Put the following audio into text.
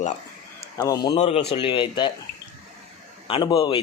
நம்ம முன்னோர்கள் சொல்லி வைத்த அனுபவ.